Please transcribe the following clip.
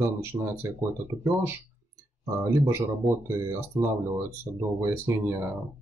Начинается какой-то тупеж, либо же работы останавливаются до выяснения.